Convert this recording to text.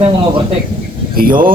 Yung overtake. Iyo.